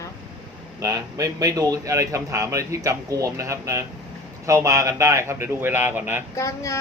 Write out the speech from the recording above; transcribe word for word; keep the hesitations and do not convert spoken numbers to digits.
นะไม่ไม่ดูอะไรคำถามอะไรที่กำกวมนะครับนะ เข้ามากันได้ครับเดี๋ยวดูเวลาก่อนนะ การงาน